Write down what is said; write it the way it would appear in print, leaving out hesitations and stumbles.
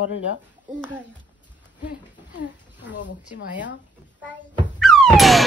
뭐를요? 이거요. 뭐 먹지 마요. 바이.